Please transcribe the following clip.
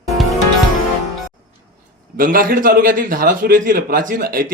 गंगाखेड तालुक्यातील धारासूर येथील प्राचीन.